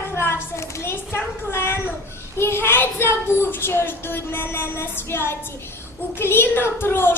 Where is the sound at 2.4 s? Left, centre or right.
Left.